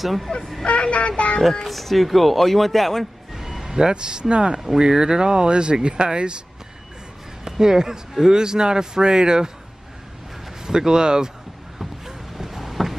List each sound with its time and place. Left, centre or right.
0.0 s speech: centre
0.4 s vehicle: centre
0.7 s speech: left
1.7 s speech: centre
3.3 s music: centre
3.7 s speech: right
7.4 s speech: centre
10.6 s speech: right
12.1 s a sound: centre